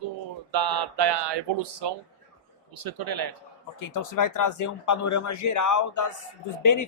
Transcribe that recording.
Da evolução do setor elétrico. Ok, então você vai trazer um panorama geral dos benefícios.